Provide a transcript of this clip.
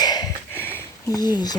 Є.